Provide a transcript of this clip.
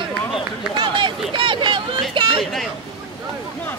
Come on, let's go, Caleb, let's go. Sit down. Come on.